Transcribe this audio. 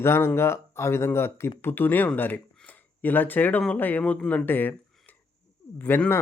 నిదానంగా ఆ విధంగా తిప్పుతూనే ఉండాలి. ఇలా చేయడం వల్ల ఏమవుతుందంటే వెన్న.